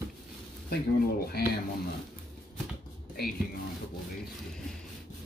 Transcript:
I think I went a little ham on the aging on a couple of these.